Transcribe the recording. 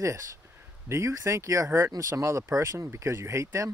This. Do you think you're hurting some other person because you hate them?